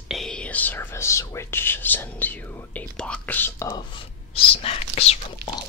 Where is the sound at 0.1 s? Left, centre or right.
Centre.